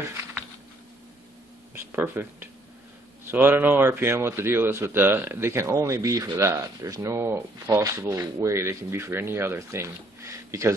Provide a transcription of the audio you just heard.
It's perfect. So I don't know, RPM, what the deal is with that. They can only be for that. There's no possible way they can be for any other thing, because